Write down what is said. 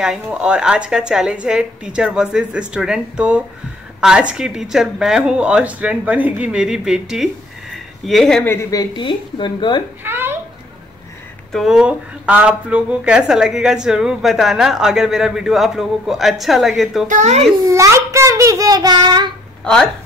आई हूँ और आज का चैलेंज है teacher versus student. तो आज की टीचर मैं हूँ और स्टूडेंट बनेगी मेरी बेटी। ये है मेरी बेटी गुनगुन। तो आप लोगों को कैसा लगेगा ज़रूर बताना। अगर मेरा वीडियो आप लोगों को अच्छा लगे तो प्लीज़ लाइक कर दीजिएगा और।